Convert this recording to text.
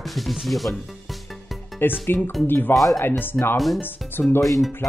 Kritisieren. Es ging um die Wahl eines Namens zum neuen